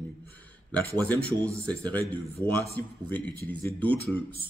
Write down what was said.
La troisième chose, ce serait de voir si vous pouvez utiliser d'autres